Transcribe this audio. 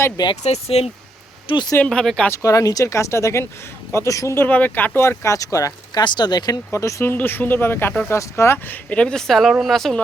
Back side same to same ভাবে কাজ করা। নিচের কাজটা দেখেন কত সুন্দরভাবে কাটোয়ার কাজ করা। কাজটা দেখেন কত সুন্দরভাবে কাটোয়ার কাজ করা। এটার ভিতরে স্যালোয়ার আছে।